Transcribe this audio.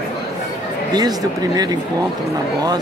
Desde o primeiro encontro na BOS,